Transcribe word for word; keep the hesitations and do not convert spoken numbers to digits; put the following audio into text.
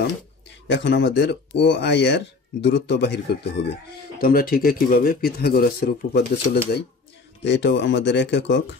এখন আমাদের ও আই এর দূরত্ব বাহির করতে হবে। তো আমরা ঠিক একইভাবে পিথাগোরাসের উপপাদ্যে চলে যাই। তো এটাও আমাদের এক একক।